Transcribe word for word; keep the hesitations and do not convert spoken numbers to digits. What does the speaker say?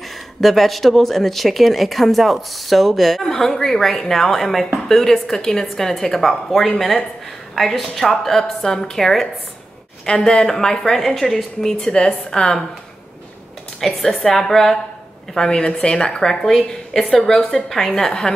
The vegetables and the chicken, it comes out so good. I'm hungry right now and my food is cooking. It's gonna take about forty minutes. I just chopped up some carrots. And then my friend introduced me to this. Um, it's the Sabra, if I'm even saying that correctly. It's the roasted pine nut hummus.